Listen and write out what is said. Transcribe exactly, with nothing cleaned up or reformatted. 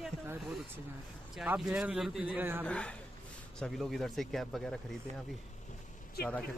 चाय बहुत अच्छी है, आप भी जरूर पीजिएगा यहाँ पे। सभी लोग इधर से कैप वगैरह खरीदे हैं अभी दादा के।